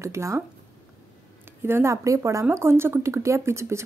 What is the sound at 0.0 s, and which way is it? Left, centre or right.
Speech, right.